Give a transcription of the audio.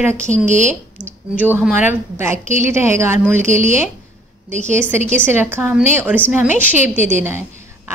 रखेंगे जो हमारा बैक के लिए रहेगा, आर्महोल के लिए। देखिए इस तरीके से रखा हमने और इसमें हमें शेप दे देना है।